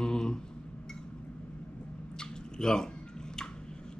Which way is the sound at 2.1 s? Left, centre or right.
Centre.